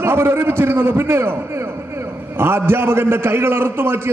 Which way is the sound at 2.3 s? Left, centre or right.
Right.